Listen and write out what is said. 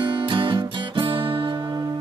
(no speech)